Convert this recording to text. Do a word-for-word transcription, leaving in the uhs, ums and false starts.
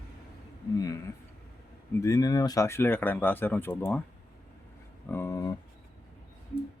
ఉమ్. దీనిని సాక్షిలో ఎక్కడైనా రాశారో చూద్దామా. ఆ,